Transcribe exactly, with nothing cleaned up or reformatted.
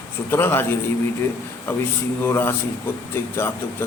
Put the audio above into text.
সুতরাং আজকের এই ভিডিও আমি সিংহ রাশির প্রত্যেক জাতক।